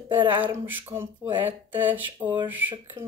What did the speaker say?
Depararmos com poetas hoje que